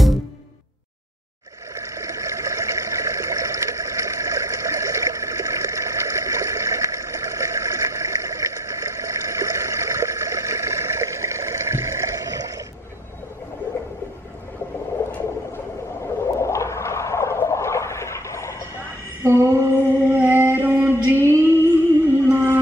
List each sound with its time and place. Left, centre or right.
1.8 s vehicle: right
15.0 s a sound: left
16.2 s whale vocalization: left
19.2 s female singing: right
20.1 s a sound: right
21.3 s music: right